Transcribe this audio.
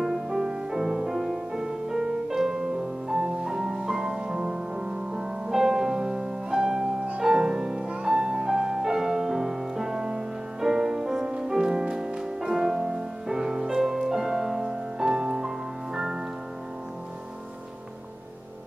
(no speech)